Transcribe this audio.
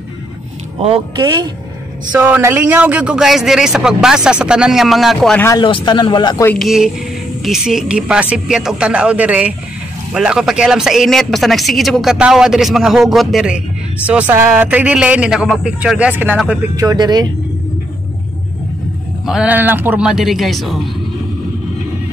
Okay. So nalingaw gyud ko, guys, diri sa pagbasa sa tanan nga mga kuan, halos tanan wala koy gipasipyat og tan-aw dire. Wala ko pakialam sa init, basta nagsige jud kog katawa diri sa mga hugot dire. So sa 3D lane, hindi na ako magpicture, guys, kay naa ko picture dire. Mao na lang porma dire, guys, oh.